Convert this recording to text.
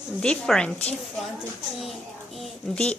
Different. Different. D E D.